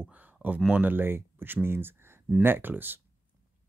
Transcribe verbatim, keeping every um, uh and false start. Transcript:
Of monole, which means necklace.